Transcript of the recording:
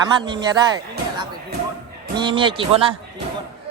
ามารถมีเมียได้ มีเมียกี่คนนะ สี่คน